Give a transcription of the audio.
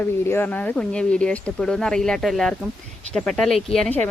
Video പറഞ്ഞത് കുഞ്ഞ് video ഇഷ്ടപ്പെടുമെന്ന് അറിയില്ല കേട്ടോ. എല്ലാവർക്കും ഇഷ്ടപ്പെട്ടാൽ ലൈക്ക് ചെയ്യാനും.